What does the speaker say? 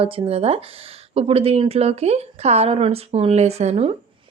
వచ్చింది కదా. ఇప్పుడు దీంట్లోకి కారం 2 స్పూన్లు వేసాను.